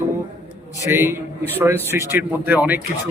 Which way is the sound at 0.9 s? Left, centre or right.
Centre.